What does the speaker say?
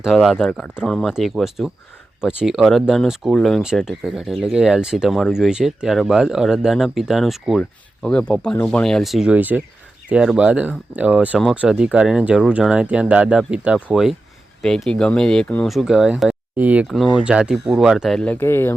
અથવા આધાર કાર્ડ, ત્રણમાંથી એક વસ્તુ. પછી અરજદારનું school leaving certificate, એટલે કે એલસી તમારું જોઈશે. ત્યારબાદ અરજદારના પિતાનું સ્કૂલ, ઓકે, પપ્પાનું પણ એલસી જોઈશે. ત્યારબાદ સમક્ષ અધિકારીને જરૂર જણાય ત્યાં દાદા, પિતા, ફોઈ પૈકી ગમે એકનું, શું કહેવાય, એકનું જાતિ પુરવાર થાય, એટલે કે.